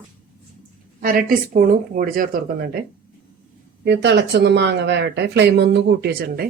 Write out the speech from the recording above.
അര ടീസ്പൂൺ ഉപ്പും കൂടി ചേർത്ത് കൊടുക്കുന്നുണ്ട്. ഇത് തിളച്ചൊന്ന് മാങ്ങ വേവട്ടെ. ഫ്ലെയിം ഒന്ന് കൂട്ടി വെച്ചിട്ടുണ്ട്.